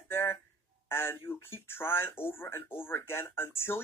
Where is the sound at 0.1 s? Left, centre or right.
Left.